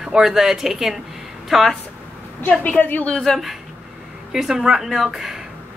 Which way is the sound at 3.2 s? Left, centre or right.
Centre.